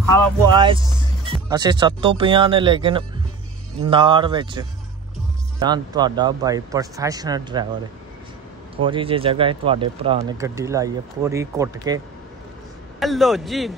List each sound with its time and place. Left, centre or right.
0.0 s speech: centre
0.6 s speech: centre
8.7 s speech: centre
13.0 s a man's voice: centre